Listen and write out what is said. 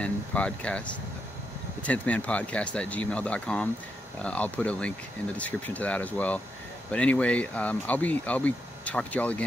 Podcast, thetenthmanpodcast@gmail.com. I'll put a link in the description to that as well. But anyway, I'll be talking to y'all again.